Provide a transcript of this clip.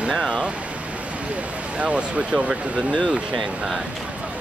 Now we'll switch over to the new Shanghai.